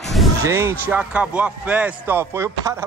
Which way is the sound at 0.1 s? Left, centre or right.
Centre.